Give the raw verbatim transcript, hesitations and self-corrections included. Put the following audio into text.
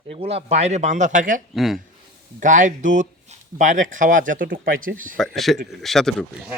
এগুলা বাইরে বান্ধা থাকে, হুম গায়ের দুধ বাইরে খাওয়া যতটুকু পাইছে সে- সেতটুকুই। হ্যাঁ।